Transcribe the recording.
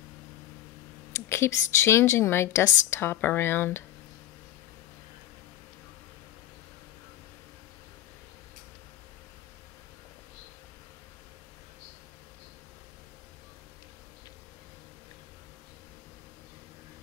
It keeps changing my desktop around.